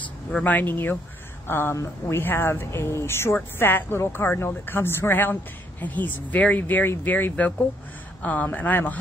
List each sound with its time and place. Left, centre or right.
0.4 s speech: left
2.2 s speech: left